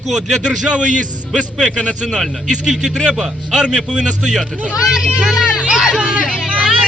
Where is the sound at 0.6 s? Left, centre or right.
Right.